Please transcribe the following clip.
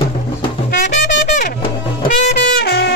(no speech)